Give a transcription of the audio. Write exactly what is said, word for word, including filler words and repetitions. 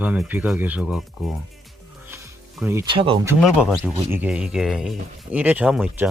밤에 비가 계속 왔고, 그리고 이 차가 엄청 넓어가지고 이게 이게 이래 자면 있잖아.